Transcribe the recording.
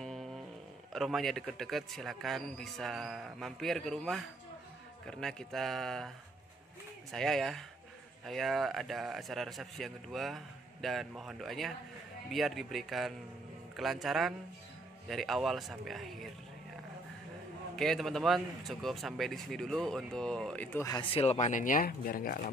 Rumahnya deket-deket, silakan bisa mampir ke rumah, karena saya ada acara resepsi yang kedua dan mohon doanya biar diberikan kelancaran dari awal sampai akhir ya. Oke teman-teman, cukup sampai di sini dulu untuk itu hasil panennya, biar nggak lama.